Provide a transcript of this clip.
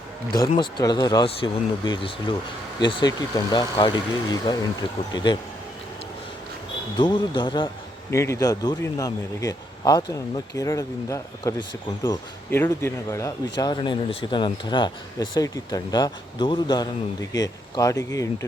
ಧರ್ಮಸ್ಥಳದ ರಹಸ್ಯವನ್ನು ಭೇದಿಸಲು ಎಸ್ಐಟಿ ತಂಡ ಕಾಡಿಗೆ ಈಗ ಎಂಟ್ರಿ ಕೊಟ್ಟಿದೆ. ದೂರುದಾರ ನೀಡಿದ ದೂರಿನ ಮೇರೆಗೆ ಆತನನ್ನು ಕೇರಳದಿಂದ ಕರೆಸಿಕೊಂಡು 2 ದಿನಗಳ ವಿಚಾರಣೆ ನಡೆಸಿದ ನಂತರ ಎಸ್ಐಟಿ ತಂಡ ದೂರುದಾರನೊಂದಿಗೆ ಕಾಡಿಗೆ ಎಂಟ್ರಿ.